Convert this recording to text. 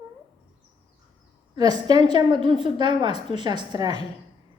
रस्त्यांच्यामधूनसुद्धा वास्तुशास्त्र आहे.